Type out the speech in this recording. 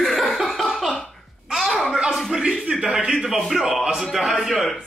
Ah, men alltså på riktigt, det här kan inte vara bra. Alltså det här gör.